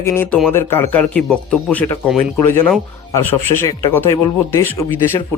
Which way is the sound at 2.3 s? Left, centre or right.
Left.